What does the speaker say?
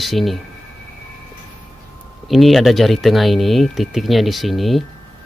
Sini. Ini ada jari tengah ini, titiknya di sini.